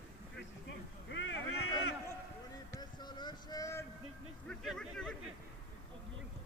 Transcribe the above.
Besser löschen!